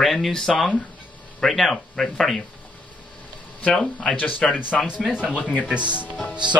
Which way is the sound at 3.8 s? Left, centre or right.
Left.